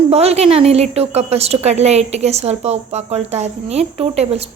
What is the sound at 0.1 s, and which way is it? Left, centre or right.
Speech, right.